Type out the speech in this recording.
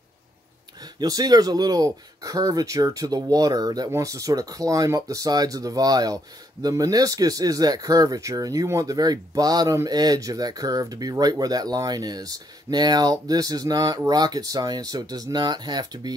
You'll see there's a little curvature to the water that wants to sort of climb up the sides of the vial. The meniscus is that curvature, and you want the very bottom edge of that curve to be right where that line is. Now, this is not rocket science, so it does not have to be